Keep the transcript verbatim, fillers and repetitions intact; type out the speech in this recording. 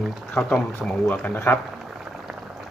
ข้าวต้มสมองวัวกันนะครับ